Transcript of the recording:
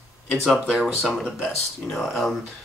It's up there with some of the best, you know.